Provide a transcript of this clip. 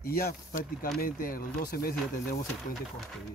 Y ya prácticamente en los 12 meses ya tendremos el puente construido.